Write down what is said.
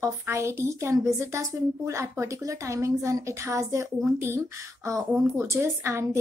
of IIT can visit that swimming pool at particular timings, and it has their own team, own coaches, and they